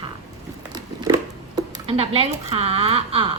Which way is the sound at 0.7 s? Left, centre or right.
Centre.